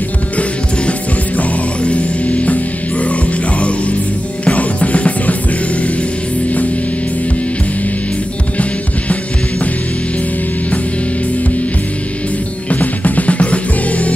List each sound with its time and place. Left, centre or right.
0.4 s music: left
12.6 s music: left